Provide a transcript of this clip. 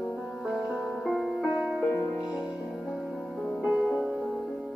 (no speech)